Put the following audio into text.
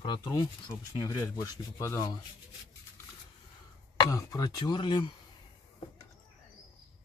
Протру, чтобы с нее грязь больше не попадала. Так, протерли.